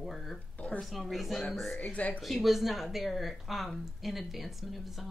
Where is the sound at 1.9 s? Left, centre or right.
Left.